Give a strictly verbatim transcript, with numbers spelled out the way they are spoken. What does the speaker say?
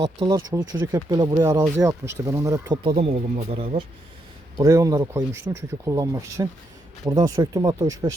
Attılar. Çoluk çocuk hep böyle buraya araziye atmıştı. Ben onları hep topladım oğlumla beraber. Buraya onları koymuştum çünkü kullanmak için. Buradan söktüm, hatta üç beş.